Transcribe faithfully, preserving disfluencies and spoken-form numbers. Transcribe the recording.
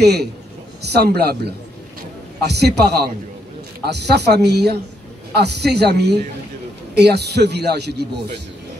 Semblable à ses parents, à sa famille, à ses amis et à ce village d'Ibos.